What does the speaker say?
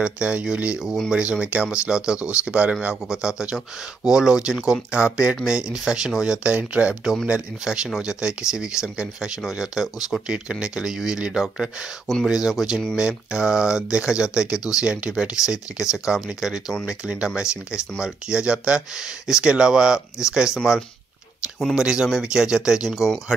करते हैं यूजुअली उन मरीज़ों में क्या मसला होता है, तो उसके बारे में आपको बताता जाऊँ। वो लोग जिनको पेट में इन्फेक्शन हो जाता है, intra abdominal infection हो जाता है, किसी भी किस्म का इन्फेक्शन हो जाता है, उसको ट्रीट करने के लिए यूजुअली डॉक्टर उन मरीज़ों को जिनमें देखा जाता है कि दूसरी एंटीबायोटिक सही तरीके से काम नहीं कर रही, तो उनमें क्लिंडामाइसिन का इस्तेमाल किया जाता है। इसके अलावा इसका इस्तेमाल उन मरीज़ों में भी किया जाता है जिनको।